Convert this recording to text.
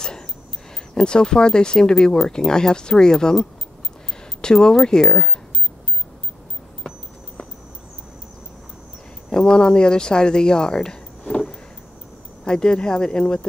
And so far they seem to be working. I have three of them, two over here and one on the other side of the yard. I did have it in with the